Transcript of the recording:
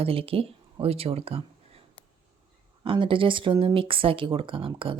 അതിലേക്ക് ഒഴിച്ചു കൊടുക്കാം. എന്നിട്ട് ജസ്റ്റ് ഒന്ന് മിക്സാക്കി കൊടുക്കാം നമുക്കത്.